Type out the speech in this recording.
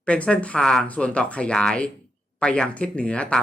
เป็นเส้นทางส่วนต่อขยายไปยังทิศเหนือตาม